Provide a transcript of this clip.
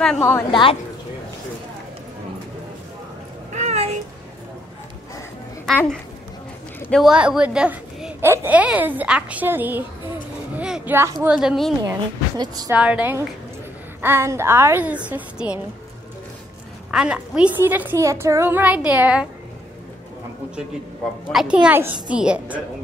My mom and dad. Hi. And the one with the, it is actually Jurassic World Dominion. It's starting, and ours is 15. And we see the theater room right there. I think I see it.